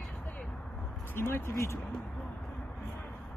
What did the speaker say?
Снимайте видео.